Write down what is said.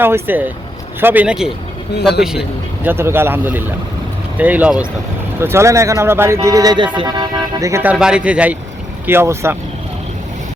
হয়েছে সবই নাকি কম বেশি যতটুকু আলহামদুলিল্লাহ। এই হলো অবস্থা। তো চলেন এখন আমরা বাড়ির দিকে যাইতেছি, দেখি তার বাড়িতে যাই কি অবস্থা।